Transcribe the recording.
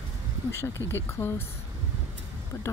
Wish I could get close, but don't.